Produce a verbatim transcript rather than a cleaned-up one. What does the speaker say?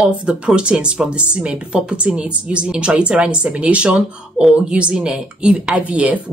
Off the proteins from the semen before putting it using intrauterine insemination or using a I V F.